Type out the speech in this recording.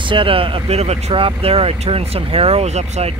Set a bit of a trap there. I turned some harrows upside